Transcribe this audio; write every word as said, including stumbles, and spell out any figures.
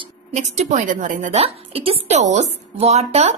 Next point എന്ന് പറയുന്നത് it stores water.